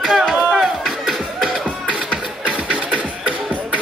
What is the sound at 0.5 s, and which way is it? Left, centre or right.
Music, centre.